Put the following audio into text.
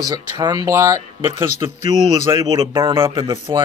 Doesn't turn black because the fuel is able to burn up in the flame.